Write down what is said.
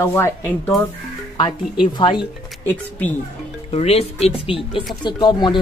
हुआ है Ntorq RTFI XP race XP, ये सबसे टॉप मॉडल।